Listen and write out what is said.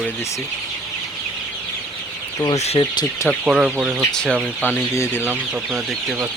করে দিছি। তো শেড ঠিকঠাক করার পরে হচ্ছে আমি পানি দিয়ে দিলাম। তো আপনারা দেখতে পাচ্ছেন।